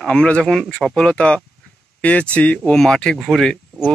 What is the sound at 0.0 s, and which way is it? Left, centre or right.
Speech, centre.